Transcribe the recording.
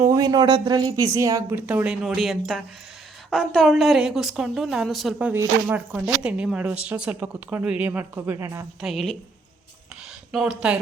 Movie ನೋಡೋದ್ರಲ್ಲಿ busy ಆಗಿಬಿಡ್ತವಳೆ ನೋಡಿ ಅಂತ ಅಂತ ಅವಳನ್ನ ರೇಗಿಸ್ಕೊಂಡು ನಾನು ಸ್ವಲ್ಪ ವೀಡಿಯೋ ಮಾಡಿಕೊಂಡೆ. ತಿಂಡಿ ಮಾಡುವಷ್ಟರಲ್ಲಿ ಸ್ವಲ್ಪ ಕುತ್ಕೊಂಡು ವೀಡಿಯೋ ಮಾಡ್ಕೊಬಿಡೋಣ ಅಂತ ಹೇಳಿ ನೋಡ್ತಾ.